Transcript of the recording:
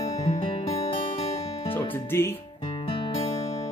So it's a D.